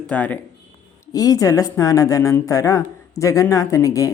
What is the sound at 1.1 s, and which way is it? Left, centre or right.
Speech, left.